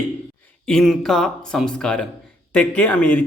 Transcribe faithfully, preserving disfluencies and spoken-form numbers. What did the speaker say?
ഇൻക സംസ്കാരം. തെക്കേ അമേരിക്ക.